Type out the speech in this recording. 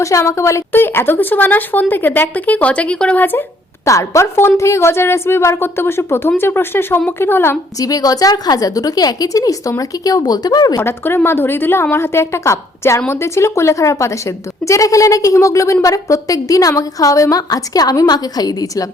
বসে আমাকে বলে, তুই এত কিছু বানাস ফোন থেকে, দেখ তো কি গজা কি করে ভাজে। তারপর ফোন থেকে গজার রেসিপি বার করতে বসে প্রথম যে প্রশ্নের সম্মুখীন হলাম, জিভে গজা আর খাজা দুটো কি একই জিনিস? তোমরা কি কেউ বলতে পারবে? হঠাৎ করে মা ধরিয়ে দিল আমার হাতে একটা কাপ, যার মধ্যে ছিল কুলেখাড়ার পাতা সেদ্ধ, যেটা খেলে নাকি হিমোগ্লোবিন বাড়ে। প্রত্যেক দিন আমাকে খাওয়াবে মা, আজকে আমি মাকে খাইয়ে দিয়েছিলাম।